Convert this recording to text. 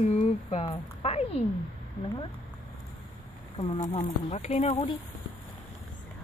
Super, fein. Nochmal. Können wir nochmal machen, wa, kleiner Rudi?